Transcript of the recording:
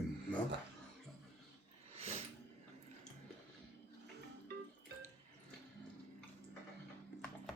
Ne?